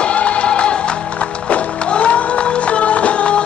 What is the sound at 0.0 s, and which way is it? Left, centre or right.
Music, left.